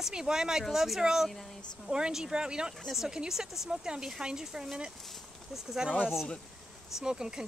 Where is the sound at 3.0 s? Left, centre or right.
Centre.